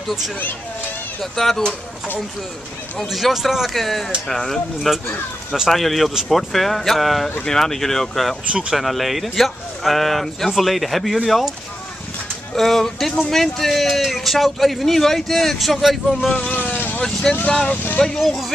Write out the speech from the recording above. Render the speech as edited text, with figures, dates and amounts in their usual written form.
Dat ze daardoor enthousiast raken. Ja, dan staan jullie op de Sportfair. Ja. Ik neem aan dat jullie ook op zoek zijn naar leden. Ja. Hoeveel leden hebben jullie al? Op dit moment, ik zou het even niet weten. Ik zal het even aan mijn assistent vragen. Weet je ongeveer?